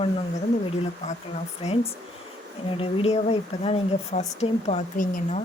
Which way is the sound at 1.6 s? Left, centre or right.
Left.